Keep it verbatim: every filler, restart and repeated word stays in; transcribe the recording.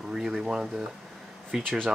Really one of the features I